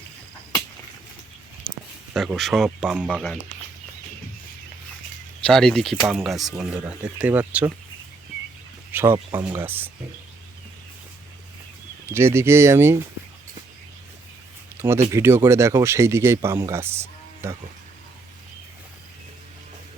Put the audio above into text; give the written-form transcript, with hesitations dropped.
দেখো সব পাম বাগান, চারিদিকে পাম গাছ বন্ধুরা, দেখতেই পাচ্ছ সব পাম গাছ। যেদিকেই আমি তোমাদের ভিডিও করে দেখাবো সেই দিকেই পাম গাছ। দেখো।